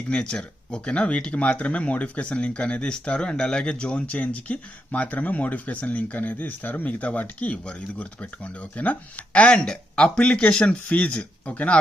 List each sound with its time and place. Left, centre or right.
0.1 s speech: centre